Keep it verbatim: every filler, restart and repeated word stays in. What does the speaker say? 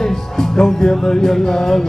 Don't give her your love.